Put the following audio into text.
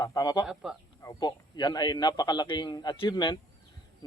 Tama po? Opo. Opo. Yan ay napakalaking achievement.